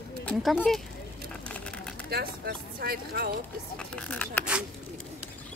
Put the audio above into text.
Komm, geh. Das, was Zeit raubt, ist die technische Einführung.